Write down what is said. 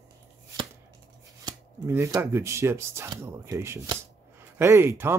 I mean, they've got good ships, tons of locations. Hey, Tom.